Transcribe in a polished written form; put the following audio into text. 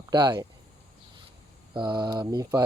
ได้ มีไฟ